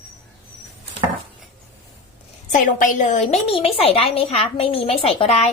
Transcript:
ใส่ลงไปเลย ไม่มีไม่ใส่ได้ไหมคะ ไม่มีไม่ใส่ก็ได้